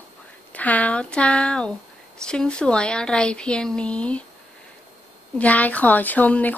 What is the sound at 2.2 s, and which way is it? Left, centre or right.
Speech, centre.